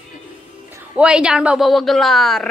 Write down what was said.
Woi, jangan bawa-bawa gelar.